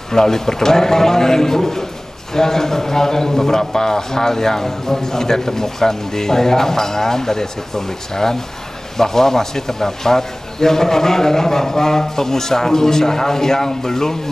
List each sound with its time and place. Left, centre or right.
0.1 s a man's voice: centre